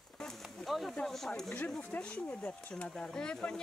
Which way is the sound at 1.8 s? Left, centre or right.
Centre.